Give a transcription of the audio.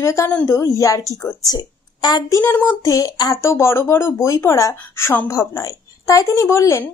বিবেকানন্দ ইয়ার্কি করছে। একদিনের মধ্যে এত বড় বড় বই পড়া সম্ভব নয়। তাই তিনি বললেন,